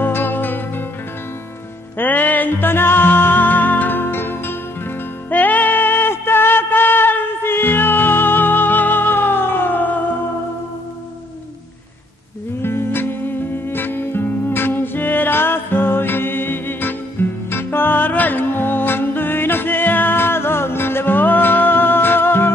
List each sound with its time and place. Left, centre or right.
0.0 s music: left
2.0 s music: left
12.6 s music: left